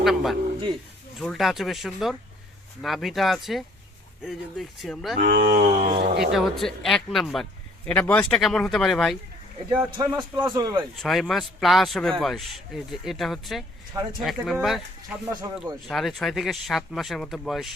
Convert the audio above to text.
Number. জি। ঝুলটা আছে বেশ সুন্দর, নাভিটা আছে, এই যে দেখছি আমরা, এটা হচ্ছে এক নাম্বার। এটা বয়সটা কেমন হতে পারে ভাই? এটা 6 মাস প্লাস হবে ভাই। 6 মাস প্লাস হবে বয়স। এই যে এটা হচ্ছে এক 6.5 থেকে নাম্বার। 7 মাস হবে বয়স। 6.5 থেকে 7 মাসের মতো বয়স।